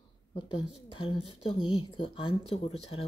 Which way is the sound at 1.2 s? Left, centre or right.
Left.